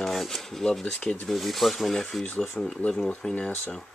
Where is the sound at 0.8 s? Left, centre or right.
Left.